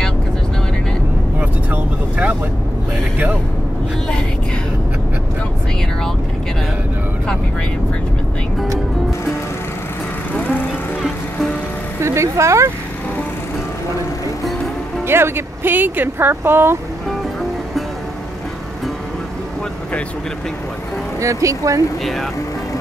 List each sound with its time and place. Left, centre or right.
1.4 s vehicle: right
10.3 s vehicle: left
10.7 s music: centre
12.0 s vehicle: right
15.0 s speech: right
21.2 s speech: right
22.0 s speech: centre